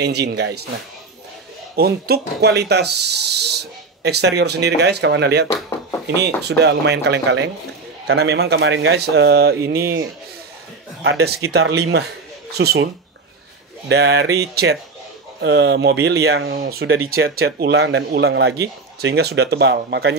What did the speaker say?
Engine guys. Nah, untuk kualitas eksterior sendiri guys, kalau Anda lihat ini sudah lumayan kaleng-kaleng karena memang kemarin guys ini ada sekitar 5 susun dari cat mobil yang sudah dicat-cat ulang dan ulang lagi sehingga sudah tebal. Makanya.